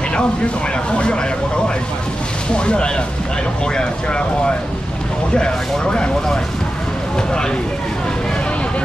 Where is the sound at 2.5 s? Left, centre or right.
Left.